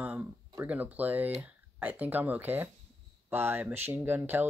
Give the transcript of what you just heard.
We're gonna play I Think I'm Okay by Machine Gun Kelly.